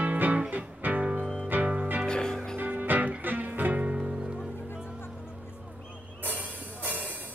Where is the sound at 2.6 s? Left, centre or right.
Right.